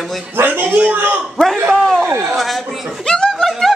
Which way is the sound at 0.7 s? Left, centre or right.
Right.